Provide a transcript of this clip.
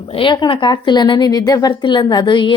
ಹೇಳ್ಕೊಳಕ್ ಆಗ್ತಿಲ್ಲ, ನನಗೆ ನಿದ್ದೆ ಬರ್ತಿಲ್ಲ ಅಂದ್ರೆ ಅದು.